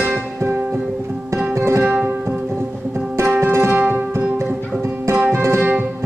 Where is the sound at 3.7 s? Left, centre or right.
Right.